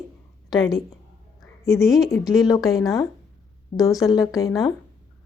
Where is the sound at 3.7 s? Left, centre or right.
Left.